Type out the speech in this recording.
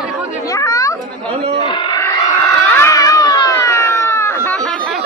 यहाँ।